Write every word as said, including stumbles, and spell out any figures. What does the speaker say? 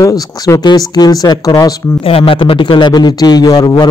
Showcase skills across mathematical ability, your.